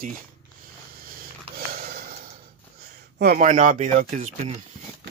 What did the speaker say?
Well, it might not be though, because it's been.